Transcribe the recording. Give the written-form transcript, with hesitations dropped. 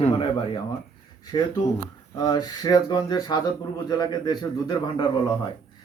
বাড়ি আমার, সেহেতু সিরাজগঞ্জের শাহজাদপুর উপজেলাকে দেশের দুধের ভান্ডার বলা হয়।